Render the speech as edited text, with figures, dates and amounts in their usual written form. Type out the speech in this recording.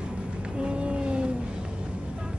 นี่